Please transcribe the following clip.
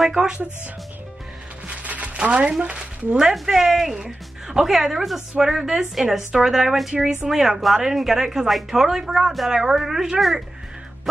My gosh, that's so cute. I'm living! Okay, there was a sweater of this in a store that I went to recently, and I'm glad I didn't get it because I totally forgot that I ordered a shirt.